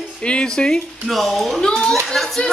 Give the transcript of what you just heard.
Easy. No. No, that's